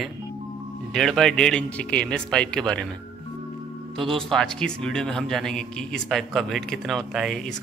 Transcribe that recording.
1.5 bye 1.5 inch के MS pipe के बारे में। तो दोस्तों आज की इस वीडियो में हम जानेंगे कि इस पाइप का वेट कितना होता है, इस।